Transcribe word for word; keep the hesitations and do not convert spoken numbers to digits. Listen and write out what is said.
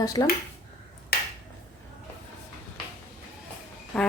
আসলাম। আর।